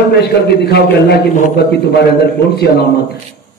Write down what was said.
पेश करके दिखाओ कि अल्लाह की मोहब्बत की तुम्हारे अंदर कौन सी अलामत है।